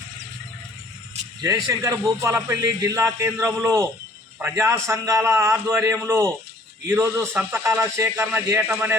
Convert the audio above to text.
జయశంకర్ భూపాలపల్లి జిల్లా కేంద్రంలో ప్రజా సంఘాల ఆధ్వర్యంలో ఈరోజు సంతకాల సేకరణ చేయటం.